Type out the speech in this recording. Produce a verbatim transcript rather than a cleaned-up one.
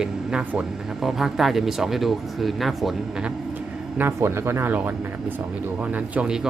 หน้าฝนนะครับ เพราะภาคใต้จะมี สอง ฤดูคือหน้าฝนนะครับ หน้าฝนแล้วก็หน้าร้อนนะครับมี สอง ฤดูเพราะฉะนั้นช่วงนี้ก็